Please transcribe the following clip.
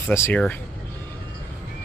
This here.